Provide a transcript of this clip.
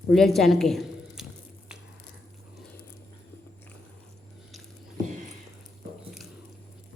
ഉള്ളി അടിച്ചാനൊക്കെ.